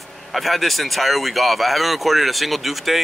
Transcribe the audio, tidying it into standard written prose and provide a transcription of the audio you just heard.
I've had this entire week off. I haven't recorded a single Doof Day.